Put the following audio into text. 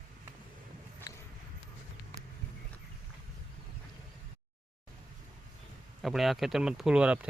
આપણે આ ખેતરમાં ફૂલ વરાપ.